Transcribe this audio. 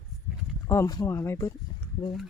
อ้อมหัวไว้เบิดเบิ่ง